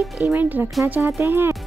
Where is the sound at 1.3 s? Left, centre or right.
Right.